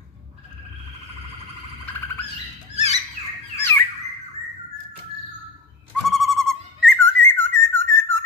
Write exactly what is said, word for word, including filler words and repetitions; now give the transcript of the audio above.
(no speech)